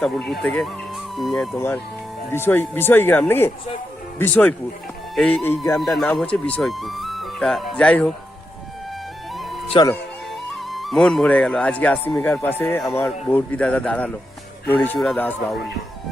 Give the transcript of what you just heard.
বোলপুর থেকে তোমার বিষয় গ্রাম নাকি বিষয়পুর, এই গ্রামটার নাম হচ্ছে বিষয়পুর। তা যাই হোক, চলো, মন ভরে গেল আজকে আশিমিকার পাশে আমার বৌরপি দাদা দাঁড়ালো, নড়িচূড়া দাস বাউল।